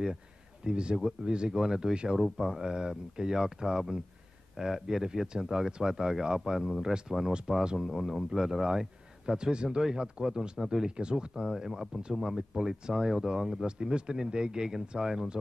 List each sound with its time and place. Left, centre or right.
0.7 s speech: centre
2.1 s speech: centre